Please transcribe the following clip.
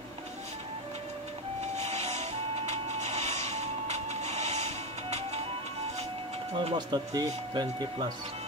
Almost 30, 20 plus.